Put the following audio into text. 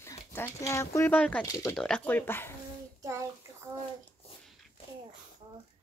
자, 시아야 꿀벌 가지고 놀아, 꿀벌.